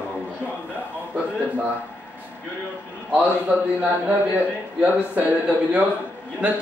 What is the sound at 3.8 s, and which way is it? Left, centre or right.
Speech, right.